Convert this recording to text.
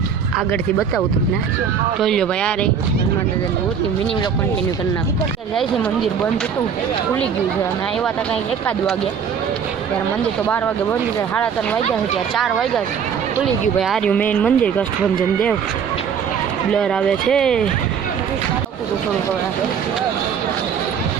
આગળથી બતાવું તમને, જોઈ લો ભાઈ, આ રહી હનુમાન દાદાની મૂર્તિ. Mini vlog continue કરી નાખ. જાય છે, મંદિર બંધ હતું, ખુલી ગયું છે. અમે આવ્યા હતા કંઈક એકાદ વાગે, ત્યારે મંદિર તો 12 વાગે બંધ હતું. 3:30 વાગ્યા છે, ત્યાં 4 વાગ્યા છે, ખુલી ગયું ભાઈ. આ રહ્યું મેઇન મંદિર કષ્ટભંજન દેવ. બ્લર આવે છે થોડુંક હવે.